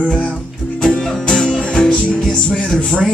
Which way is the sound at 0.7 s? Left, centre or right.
Centre.